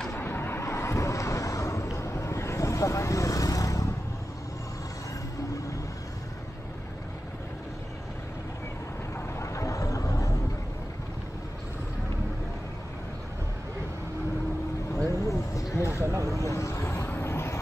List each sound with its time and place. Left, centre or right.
0.1 s vehicle: left
9.4 s vehicle: left
15.2 s a sound: left
16.0 s vehicle: right
16.3 s vehicle: left